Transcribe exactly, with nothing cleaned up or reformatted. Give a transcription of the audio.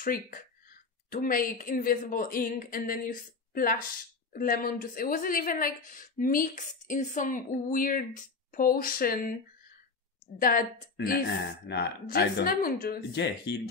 Trick to make invisible ink and then you splash lemon juice. It wasn't even like mixed in some weird potion that is Nah, nah, I don't. just Lemon juice. Yeah, he.